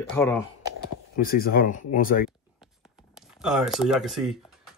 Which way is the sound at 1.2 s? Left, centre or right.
Left.